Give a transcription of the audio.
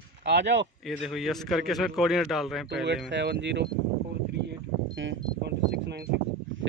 आ जाओ। ये देखो यस करके इसमें कोऑर्डिनेट डाल रहे हैं पहले में। 2870 438 1696।